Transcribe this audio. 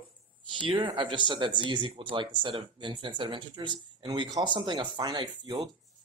Here, I've just said that z is equal to like the infinite set of integers, and we call something a finite field.